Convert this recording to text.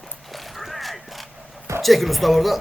Çekil ustam orada.